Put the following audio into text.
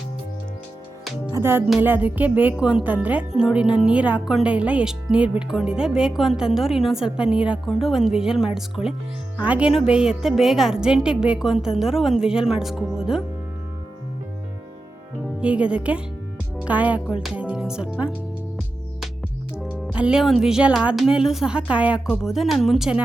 ಅದಾದಮೇಲೆ ಅದಕ್ಕೆ ಬೇಕು ಅಂತಂದರೆ ನೋಡಿ, ನಾನು ನೀರು ಹಾಕ್ಕೊಂಡೇ ಇಲ್ಲ, ಎಷ್ಟು ನೀರು ಬಿಟ್ಕೊಂಡಿದೆ. ಬೇಕು ಅಂತಂದವ್ರು ಇನ್ನೊಂದು ಸ್ವಲ್ಪ ನೀರು ಹಾಕ್ಕೊಂಡು ಒಂದು ವಿಷಲ್ ಮಾಡಿಸ್ಕೊಳ್ಳಿ. ಹಾಗೇನೂ ಬೇಯುತ್ತೆ. ಬೇಗ ಅರ್ಜೆಂಟಿಗೆ ಬೇಕು ಅಂತಂದವರು ಒಂದು ವಿಷಲ್ ಮಾಡಿಸ್ಕೋಬೋದು. ಈಗ ಅದಕ್ಕೆ ಕಾಯಿ ಹಾಕ್ಕೊಳ್ತಾ ಇದ್ದೀನಿ ಒಂದು ಸ್ವಲ್ಪ. ಅಲ್ಲೇ ಒಂದು ವಿಷಲ್ ಆದಮೇಲೂ ಸಹ ಕಾಯಿ ಹಾಕ್ಕೋಬೋದು. ನಾನು ಮುಂಚೆನೇ.